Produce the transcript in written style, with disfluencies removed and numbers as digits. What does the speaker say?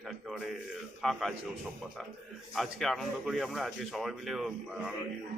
একেবারে থাক আজকে ওসব কথা, আজকে আনন্দ করি আমরা, আজকে সবাই মিলে।